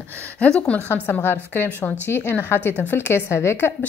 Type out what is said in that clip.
هذوكم الخمسة مغارف crème chantilly أنا حطيتهم في الكاس هذاك. باش.